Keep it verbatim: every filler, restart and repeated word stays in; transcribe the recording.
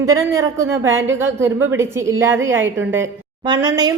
ഇന്ധനം നിറക്കുന്ന ബാൻഡുകൾ തുരുമ്പ് പിടിച്ച് ഇല്ലാതെയായിട്ടുണ്ട്. മണ്ണെണ്ണയും.